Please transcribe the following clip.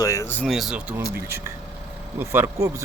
Знизу автомобільчик. Ну, фаркоп.